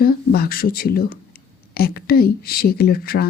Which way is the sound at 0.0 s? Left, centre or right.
Left.